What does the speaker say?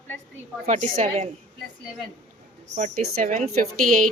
Plus 3. 47. Plus 11. 47, 58.